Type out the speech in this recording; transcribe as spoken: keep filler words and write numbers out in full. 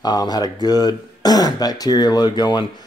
Um, had a good bacteria load going.